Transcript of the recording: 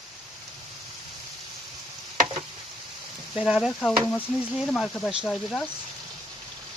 Beraber kavrulmasını izleyelim arkadaşlar biraz.